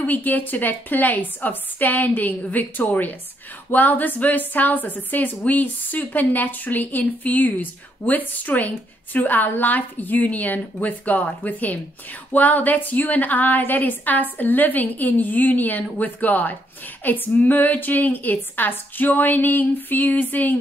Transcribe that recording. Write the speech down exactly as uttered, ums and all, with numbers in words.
We get to that place of standing victorious? Well, this verse tells us, it says we supernaturally infused with strength through our life union with God, with Him. Well, that's you and I, that is us living in union with God. It's merging, it's us joining, fusing.